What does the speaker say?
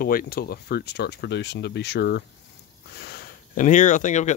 To wait until the fruit starts producing to be sure. And here I think I've got